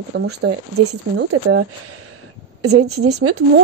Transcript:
Потому что 10 минут это... За эти 10 минут